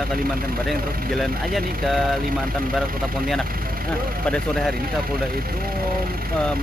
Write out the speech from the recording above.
Kalimantan Barat yang terus jalan aja nih Kalimantan Barat, Kota Pontianak. Nah, pada sore hari ini Kapolda itu.